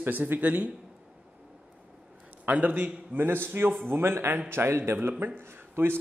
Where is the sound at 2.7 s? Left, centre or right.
Right.